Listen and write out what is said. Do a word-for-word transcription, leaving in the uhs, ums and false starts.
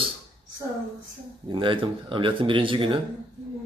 Sağ olasın. Günaydın. Ameliyatın birinci günü.